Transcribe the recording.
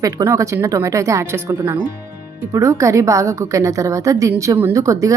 పెట్టుకున్న ఒక చిన్న టొమాటో అయితే యాడ్ చేసుకుంటున్నాను. ఇప్పుడు కర్రీ బాగా కుక్ అయిన తర్వాత దించే ముందు కొద్దిగా